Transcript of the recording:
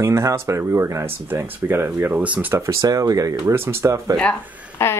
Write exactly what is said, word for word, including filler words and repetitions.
Clean the house, but I reorganized some things. We gotta we gotta list some stuff for sale. We gotta get rid of some stuff. But Yeah.